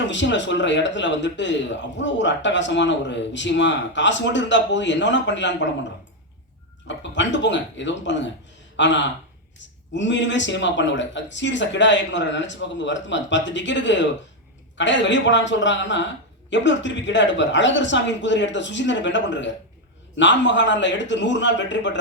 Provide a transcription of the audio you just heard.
விஷயங்களை சொல்கிற இடத்துல வந்துட்டு அவ்வளோ ஒரு அட்டகாசமான ஒரு விஷயமா, காசு மட்டும் இருந்தால் போதும் என்ன வேணால் பண்ணிடலான்னு பணம் பண்ணுறாங்க. அப்போ பண்ணிட்டு போங்க, ஏதோ ஒன்று பண்ணுங்க. ஆனால் உண்மையிலுமே சினிமா பண்ண விட அது சீரியஸாக கிடா இயக்குனரை நினச்சி பார்க்கும்போது வருத்தமாக. 10 டிக்கெட்டுக்கு கிடையாது வெளியே போனான்னு சொல்கிறாங்கன்னா எப்படி ஒரு திருப்பி கிடா எடுப்பார்? அழகர் சாமியின் குதிரை எடுத்த சுசீந்திரன் இப்ப என்ன பண்ணுறாரு? நான் மகாநாளில் எடுத்து 100 நாள் வெற்றி பெற்ற.